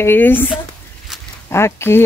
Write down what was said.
Aqui.